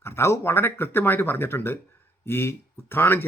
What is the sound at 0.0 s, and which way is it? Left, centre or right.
Speech, left.